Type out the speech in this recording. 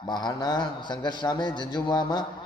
બહારના સંઘર્ષ સામે ઝઝૂમવામાં.